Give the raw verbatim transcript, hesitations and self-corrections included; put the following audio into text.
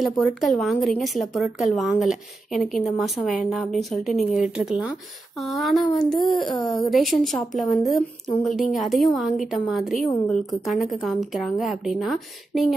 சில பொருட்கள் வாங்குறீங்க, சில பொருட்கள் வாங்கலை, எனக்கு இந்த மாதம் வேண்டாம் அப்படின்னு சொல்லிட்டு நீங்கள் விட்டுருக்கலாம். ஆனால் வந்து ரேஷன் ஷாப்பில் வந்து உங்கள் நீங்கள் அதையும் வாங்கிட்ட மாதிரி உங்களுக்கு கணக்கு காமிக்கிறாங்க அப்படின்னா நீங்கள்.